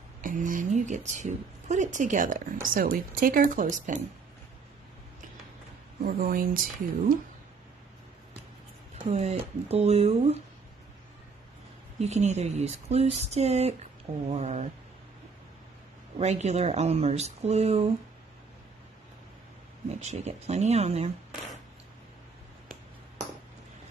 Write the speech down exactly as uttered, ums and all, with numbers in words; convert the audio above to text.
And then you get to put it together. So we take our clothespin. We're going to put glue. You can either use glue stick or regular Elmer's glue. Make sure you get plenty on there.